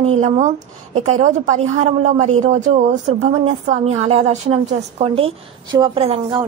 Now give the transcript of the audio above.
నీలము. ఇక ఈరోజు పరిహారంలో మరి ఈరోజు సుబ్రహ్మణ్య స్వామి ఆలయ దర్శనం చేసుకోండి, శుభప్రదంగా.